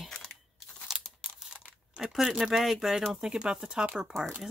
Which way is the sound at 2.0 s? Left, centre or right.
Centre.